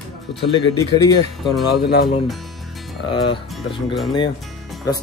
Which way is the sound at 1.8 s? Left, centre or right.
Left.